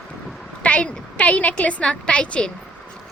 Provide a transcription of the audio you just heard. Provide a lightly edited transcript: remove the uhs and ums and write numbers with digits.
টাই টাই necklace না, টাই chain.